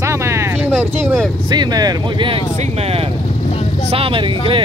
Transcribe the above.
Summer. Simmer, Simmer. Simmer, muy bien, Simmer. Summer en inglés.